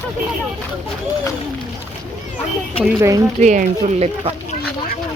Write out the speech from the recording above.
Full entry ಎಂಟುಲ್ಲೆಪ್ಪ.